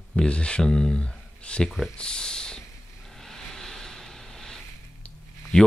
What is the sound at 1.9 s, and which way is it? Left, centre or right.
Speech, centre.